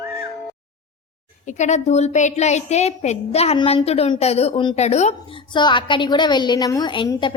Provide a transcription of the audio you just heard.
ఇక్కడ ధూల్పేటలో అయితే పెద్ద హనుమంతుడు ఉంటాడు. సో అక్కడికి కూడా వెళ్ళినాము. ఎంత